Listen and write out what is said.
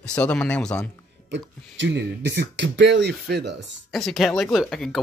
Sell them on Amazon. But Junior, this can barely fit us. Yes, you can't. Like, look, I can go.